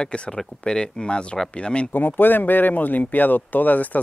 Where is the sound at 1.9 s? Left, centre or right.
Left.